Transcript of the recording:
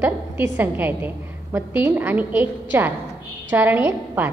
तर तीच संख्या येते. मग 3 आणि 1 4, 4 आणि 1 5.